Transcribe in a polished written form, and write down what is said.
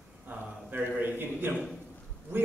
Very, very, you know, we